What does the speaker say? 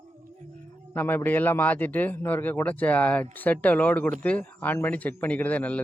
நம்ம இப்படி எல்லாம் மாற்றிட்டு இன்னொருக்க கூட செட்டை லோடு கொடுத்து ஆன் பண்ணி செக் பண்ணிக்கிறதே நல்லது.